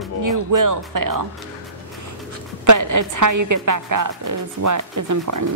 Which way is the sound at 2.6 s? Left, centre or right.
Right.